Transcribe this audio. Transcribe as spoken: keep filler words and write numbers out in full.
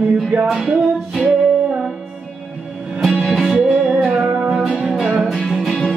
You got the chance, the chance.